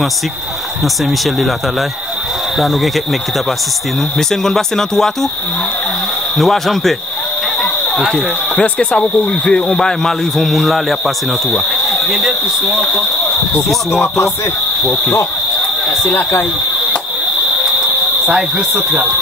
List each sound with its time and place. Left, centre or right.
4.3 s speech: centre
6.3 s speech: centre
8.5 s speech: left; by 11.0 s centre
12.3 s speech: right
16.0 s speech: left